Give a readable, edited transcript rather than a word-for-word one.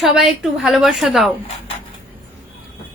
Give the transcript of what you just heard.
সবাই একটু ভালোবাসা দাও।